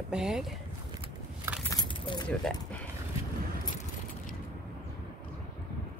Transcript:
Bag. And do that.